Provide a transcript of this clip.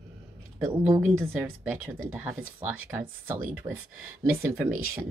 But Logan deserves better than to have his flashcards sullied with misinformation.